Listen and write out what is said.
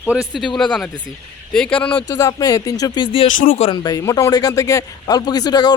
পরিস্থিতিগুলো জানাতেছি। তো এই কারণে হচ্ছে যে আপনি 300 পিস দিয়ে শুরু করেন ভাই, মোটামুটি এখান থেকে অল্প কিছু টাকা।